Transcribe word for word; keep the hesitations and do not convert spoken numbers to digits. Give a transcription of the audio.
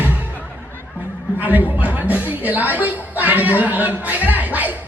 อะไรของมันวะจะจี้เดี๋ยวไร ไม่ตาย เออไปก็ได้ ไป